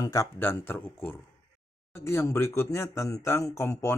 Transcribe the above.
Lengkap dan terukur. Lagi yang berikutnya tentang komponen.